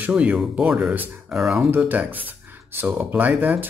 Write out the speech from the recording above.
Show you borders around the text. So apply that.